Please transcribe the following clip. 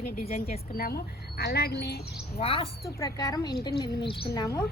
Design చేసుకున్నాము. అలాగనే వాస్తు ప్రకారం ఇంటిని నిర్మించుకున్నాము.